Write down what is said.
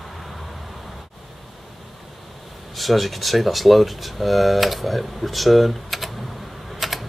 So as you can see, that's loaded. If I hit return,